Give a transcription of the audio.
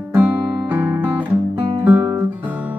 (no speech)